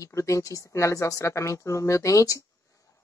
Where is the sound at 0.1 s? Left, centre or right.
Left.